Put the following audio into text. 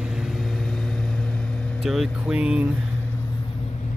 Dairy Queen.